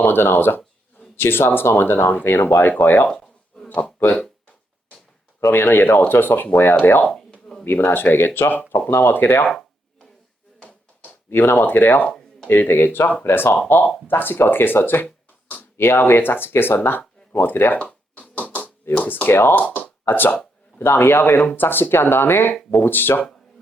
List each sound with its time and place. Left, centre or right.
0.0 s speech: left
3.1 s a sound: centre
5.5 s speech: left
7.0 s a sound: centre
7.6 s speech: left
11.3 s speech: left
15.0 s a sound: left
15.8 s speech: left
18.3 s a sound: left
18.9 s speech: left
19.5 s speech: left
20.1 s speech: left